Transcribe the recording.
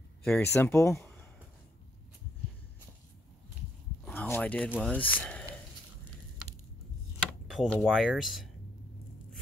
Very simple. All I did was pull the wires.